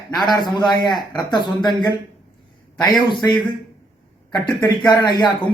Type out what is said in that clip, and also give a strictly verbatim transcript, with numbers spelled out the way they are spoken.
நாடார் சமுதாய ரத்த சொந்தங்கள், தயவு செய்து கட்டுத்தறிக்காரன் ஐயா.